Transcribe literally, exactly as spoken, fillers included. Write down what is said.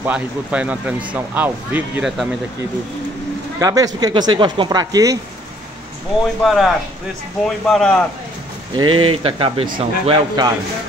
Barrigudo fazendo uma transmissão ao vivo diretamente aqui do... Cabeça, o que é que você gosta de comprar aqui? Bom e barato, preço bom e barato. Eita, cabeção, tu é o cara.